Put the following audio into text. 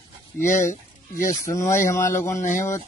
ये सुनवाई हमारे लोगों ने नहीं हो।